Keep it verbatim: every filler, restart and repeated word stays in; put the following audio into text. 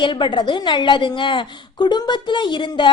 செயல்படுறது நல்லதுங்க. குடும்பத்துல இருந்த